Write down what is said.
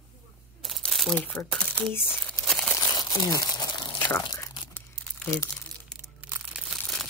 Wafer cookies in a truck with.